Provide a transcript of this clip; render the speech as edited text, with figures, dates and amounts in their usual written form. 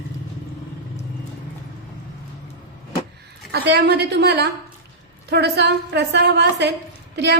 आता यामध्ये तुम्हाला थोडासा रस्सा हवा असेल तर या.